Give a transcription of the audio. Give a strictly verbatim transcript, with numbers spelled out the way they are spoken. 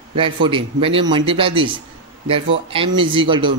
Right, fourteen. When you multiply this, therefore m is equal to.